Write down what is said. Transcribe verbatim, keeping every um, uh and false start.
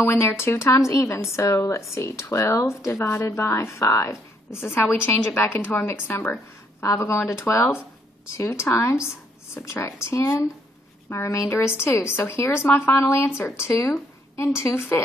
In there two times even. So let's see, twelve divided by five. This is how we change it back into our mixed number. five will go into twelve two times, subtract ten. My remainder is two. So here's my final answer, two and two fifths.